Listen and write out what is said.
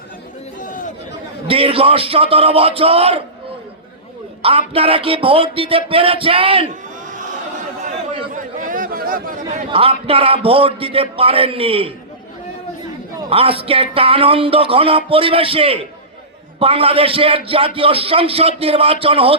দীর্ঘ 17 বছর আপনারা কি ভোট দিতে পেরেছেন? আপনারা ভোট দিতে পারেননি। আজকে একটা আনন্দ ঘন পরিবেশে বাংলাদেশের জাতীয় সংসদ নির্বাচন।